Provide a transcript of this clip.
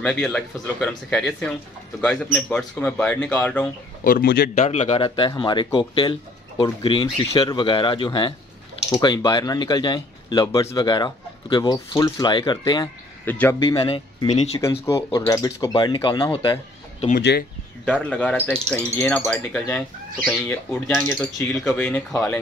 मैं भी अल्लाह के फजल करम से खैरियत से हूँ। तो गाइस अपने बर्ड्स को मैं बाहर निकाल रहा हूँ और मुझे डर लगा रहता है हमारे कॉकटेल और ग्रीन फिशर वगैरह जो हैं वो कहीं बाहर ना निकल जाएं, लव बर्ड्स वगैरह, क्योंकि वो फुल फ्लाई करते हैं। तो जब भी मैंने मिनी चिकन्स को और रैबिट्स को बाहर निकालना होता है तो मुझे डर लगा रहता है कहीं ये ना बाहर निकल जाएं, तो कहीं ये उड़ जाएंगे तो चील कौवे इन्हें खा लेंगे।